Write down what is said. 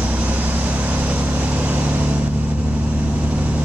(no speech)